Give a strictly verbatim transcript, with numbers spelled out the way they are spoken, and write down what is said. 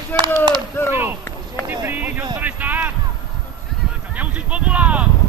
Ty blíž, on to stát! Nemusíš povolat!